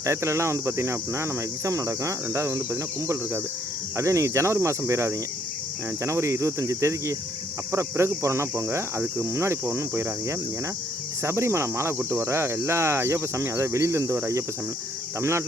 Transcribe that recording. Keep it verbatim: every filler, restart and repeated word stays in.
டயத்துலலாம் வந்து பார்த்திங்கன்னா அப்படின்னா நம்ம எக்ஸாம் நடக்கும். ரெண்டாவது வந்து பார்த்திங்கன்னா கும்பல் இருக்காது. அதே நீங்கள் ஜனவரி மாதம் போயிடாதீங்க. ஜனவரி இருபத்தஞ்சி தேதிக்கு அப்புறம் பிறகு போகிறோன்னா போங்க, அதுக்கு முன்னாடி போகணும்னு போயிடாதீங்க. ஏன்னா சபரிமலை மாலை போட்டு வர எல்லா ஐயப்ப சாமி, அதாவது வெளியிலேருந்து வர ஐயப்ப சாமி, தமிழ்நாட்டில்.